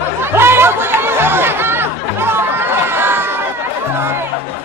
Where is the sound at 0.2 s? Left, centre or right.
Right.